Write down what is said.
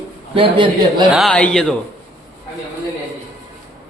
બે બે બે. હા, આવી ગયો તો.